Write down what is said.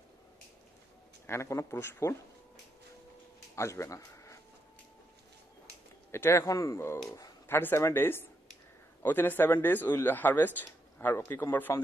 এখানে কোনো পুরুষ ফুল আসবে না। এটা এখন 37 days. Within 7 days we'll harvest cucumber from.